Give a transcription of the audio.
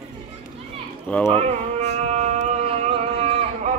Waaw.